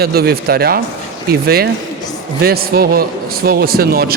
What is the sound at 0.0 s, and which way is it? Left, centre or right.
Speech, right.